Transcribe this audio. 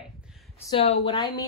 So what I mean